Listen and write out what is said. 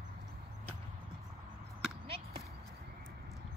Next.